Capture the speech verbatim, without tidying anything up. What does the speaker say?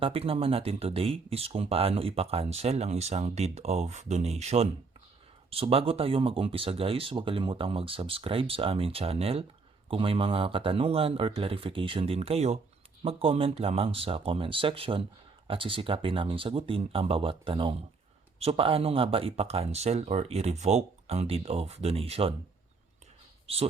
Topic naman natin today is kung paano ipa-cancel ang isang deed of donation. So bago tayo mag-umpisa guys, huwag kalimutang mag-subscribe sa aming channel. Kung may mga katanungan or clarification din kayo, mag-comment lamang sa comment section at sisikapin namin sagutin ang bawat tanong. So paano nga ba ipa-cancel or i-revoke ang deed of donation? So